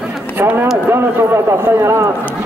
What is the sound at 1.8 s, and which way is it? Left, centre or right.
Speech, right.